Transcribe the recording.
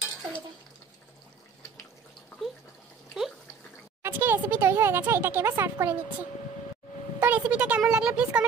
আজকে রেসিপি তৈরি হয়ে গেছে, এটাকে এবার সার্ভ করে নিচ্ছি। তো রেসিপিটা কেমন লাগলো প্লিজ কমেন্ট।